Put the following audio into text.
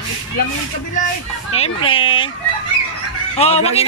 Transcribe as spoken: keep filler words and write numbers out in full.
Lamang yung kabila eh. Siyempre. Oh, makita.